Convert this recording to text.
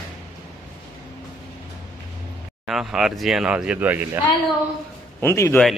हाँ, आरजीएन आज ये दुआ के लिए। हेलो। उनकी भी दुआ।